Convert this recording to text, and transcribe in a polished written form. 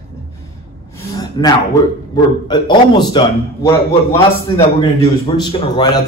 Now, we're almost done. What last thing that we're going to do is we're just going to write out